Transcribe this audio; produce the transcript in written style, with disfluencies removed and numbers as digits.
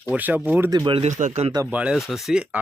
ವರ್ಷ ಪೂರ್ತಿ ಬೆಳೆದಿರ್ತಕ್ಕಂಥ ಬಾಳೆ ಸಸಿ.